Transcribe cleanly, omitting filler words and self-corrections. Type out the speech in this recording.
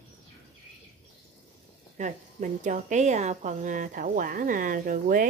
Rồi mình cho cái phần thảo quả nè, rồi quế.